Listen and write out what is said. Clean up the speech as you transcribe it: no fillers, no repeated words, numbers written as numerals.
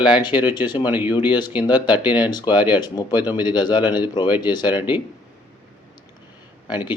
Land share వచ్చేసి మనకి UDS కింద 39 స్క్వేర్ యార్డ్స్, 39 గజాలు అనేది ప్రొవైడ్ చేశారండి. అండ్.